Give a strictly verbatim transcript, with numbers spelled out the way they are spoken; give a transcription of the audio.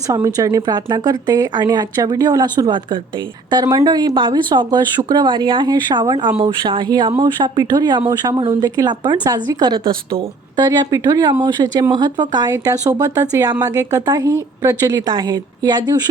स्वामीचरणी प्रार्थना करते आणि आजच्या व्हिडिओला सुरुवात करते. तर मंडळी, बावीस ऑगस्ट शुक्रवारी आहे श्रावण अमावस्या. ही अमावस्या पिठोरी अमावस्या म्हणून देखील आपण साजरी करत असतो. तर या पिठोरी अमावस्येचे महत्त्व काय, त्यासोबतच यामागे कथाही प्रचलित आहेत. या दिवशी.